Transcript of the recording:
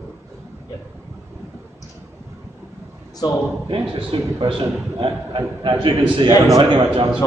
Yep. So Can I ask a stupid question? As you can see, I don't know anything about Java.